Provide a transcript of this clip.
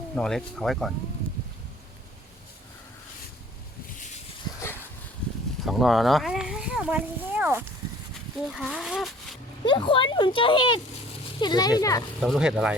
หน่อเล็กเอาไว้ก่อน สองหน่อแล้วเนาะ มาแล้วมาแล้ว นี่ครับ นี่คนผมเจอเห็ด เห็ดอะไรเนี่ย เราไม่รู้เห็ดอะไร